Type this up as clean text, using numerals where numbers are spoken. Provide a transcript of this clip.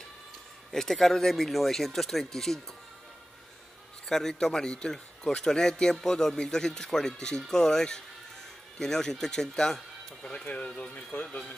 Este carro es de 1935. Este carrito amarillito costó en ese tiempo $2.245. Tiene 280. Recuerda que 2000.